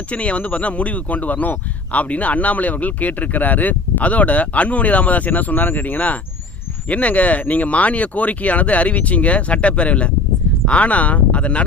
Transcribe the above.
பிரச்சனையை வந்து பார்த்தீங்கன்னா முடிவு கொண்டு வரணும் அப்படின்னு அண்ணாமலை அவர்கள் கேட்டிருக்கிறாரு. அதோட அன்புமணி ராமதாஸ் என்ன சொன்னாருன்னு கேட்டிங்கன்னா, என்னங்க நீங்கள் மானிய கோரிக்கையானது அறிவிச்சிங்க சட்டப்பேரவையில், ஆனால் அதை